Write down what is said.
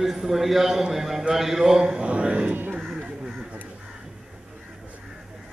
கிறிஸ்து வழியாக உம்மை மன்றாடுகிறோம்.